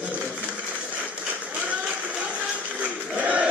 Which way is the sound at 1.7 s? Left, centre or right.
Right.